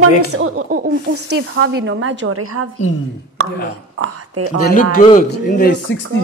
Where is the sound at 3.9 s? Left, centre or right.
Right.